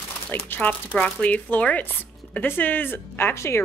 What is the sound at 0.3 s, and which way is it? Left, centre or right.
A woman's voice, left.